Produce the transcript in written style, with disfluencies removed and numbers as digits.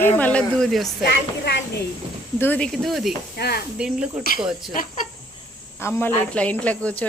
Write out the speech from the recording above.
మళ్ళీ దూది వస్తుంది. దూదికి దూది దిండ్లు కుట్టుకోవచ్చు. అమ్మలు ఇట్లా ఇంట్లో కూర్చొని.